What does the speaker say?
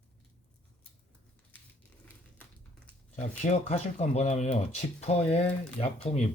자, 기억하실 건 뭐냐면요. 지퍼에 약품이